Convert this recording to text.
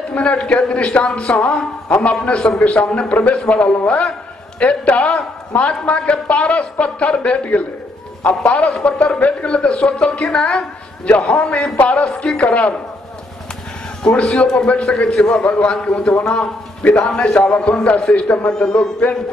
Minute के दृष्टांत से हम अपने सबके सामने प्रवेश भऽ रहलहुँ है। एकटा महात्मा के पारस पत्थर भेट गेलै, आ पारस पत्थर भेट गेलै तऽ सोचलखिन है जे हम ई पारस की करब, कुर्सियों पर बैठ सकै छी भगवान के, तऽ ओना विधान नहि छै। आब एखुनका सिस्टम में तऽ लोग पेंट।